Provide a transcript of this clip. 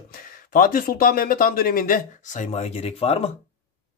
Fatih Sultan Mehmet Han döneminde saymaya gerek var mı?